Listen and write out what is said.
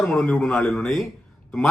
म्हणून निवडून आलेलो नाही. तर.